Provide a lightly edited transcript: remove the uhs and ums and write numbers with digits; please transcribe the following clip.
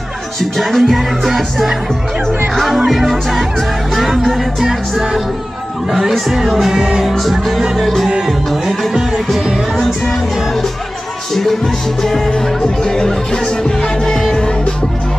심장은 getting faster. I don't need no doctor, yeah, I'm gonna text her. 나의 silhouette 기억을 빌려 너에게 말할게. I tell you. 지금 몇 시에 늦게 연락해서 미안해.